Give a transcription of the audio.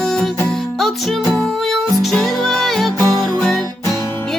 Otrzymują skrzydła jak orły.